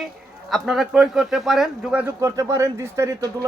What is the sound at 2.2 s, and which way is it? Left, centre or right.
Speech, right.